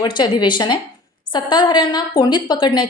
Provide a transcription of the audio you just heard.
शेवटचे अधिवेशन आहे. सत्ताधाऱ्यांना कोंडीत पकडण्याची.